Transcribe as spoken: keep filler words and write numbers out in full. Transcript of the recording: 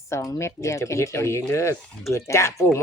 สองเม็ดเดียว จะไปเฮ็ดเอาเองเด้อเกิดจ้าโป้ง